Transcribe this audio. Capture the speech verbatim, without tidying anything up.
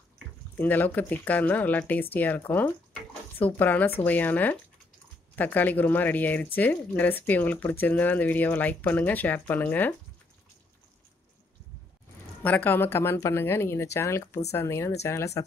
இந்த அளவுக்கு திக்காக இருந்தால் நல்லா டேஸ்டியாக இருக்கும். சூப்பரான சுவையான தக்காளி குருமா ரெடி ஆயிடுச்சு. இந்த ரெசிபி உங்களுக்கு பிடிச்சிருந்தா அந்த வீடியோவை லைக் பண்ணுங்கள், ஷேர் பண்ணுங்கள், மறக்காமல் கமெண்ட் பண்ணுங்கள். நீங்கள் இந்த சேனலுக்கு புதுசாக இருந்தீங்கன்னா இந்த சேனலை சப்ஸ்கிரைப்.